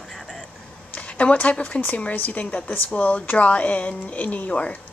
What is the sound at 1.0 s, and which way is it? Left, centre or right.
Speech, left.